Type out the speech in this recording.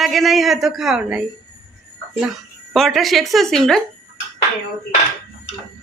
লাগে নাই, হয়তো খাও নাই। না, পরোটা শেখছো সিমরান? হ্যাঁ।